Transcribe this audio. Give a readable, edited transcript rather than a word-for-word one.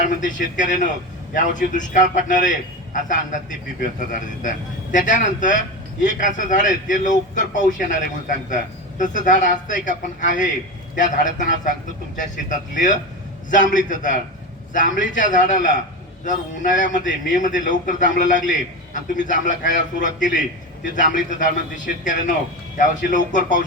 म्हणते शेतकऱ्यानं यावर्षी दुष्काळ पडणार आहे असा अंदाज ते पिंपळाचं झाड देतात. त्याच्यानंतर एक असं झाड आहे, ते लवकर पाऊस येणार आहे म्हणून सांगतात. तसं झाड असतंय का? पण आहे. त्या झाडाचं नाव सांगतो, तुमच्या शेतातले जांभळीचं झाड. जांभळीच्या झाडाला जर उन्हाळ्यामध्ये मे मध्ये लवकर जांभळं लागले आणि तुम्ही जांभळं खायला सुरुवात केली, ते जांभळीचं झाड म्हणते शेतकऱ्यानं यावर्षी लवकर पाऊस.